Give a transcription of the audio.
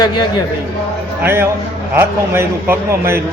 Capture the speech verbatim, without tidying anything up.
ક્યાં ક્યાં થઈ? અહીંયા હાથમાં માર્યું, પગમાં માર્યું.